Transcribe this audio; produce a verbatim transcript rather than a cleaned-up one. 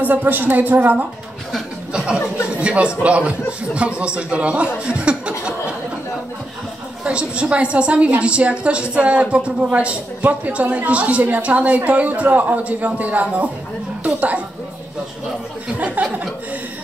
Zaprosić na jutro rano? Tak, nie ma sprawy. Mam zostać do rana? Także proszę Państwa, sami widzicie, jak ktoś chce popróbować podpieczonej kiszki ziemniaczanej, to jutro o dziewiątej rano. Tutaj. Zaczynamy.